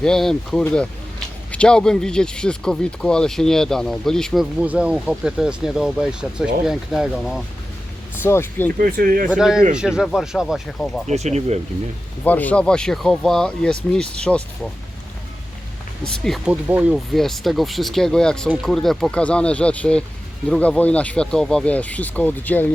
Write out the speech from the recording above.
Wiem, kurde. Chciałbym widzieć wszystko, Witku, ale się nie da, no. Byliśmy w muzeum, chopie, to jest nie do obejścia. Coś pięknego, no. Coś pięknego. Powiem ci, ja jeszcze nie byłem w nim. Wydaje mi się, że Warszawa się chowa. Ja jeszcze nie byłem w nim, nie? Warszawa się chowa, jest mistrzostwo. Z ich podbojów, wiesz, z tego wszystkiego, jak są, kurde, pokazane rzeczy. Druga wojna światowa, wiesz, wszystko oddzielnie.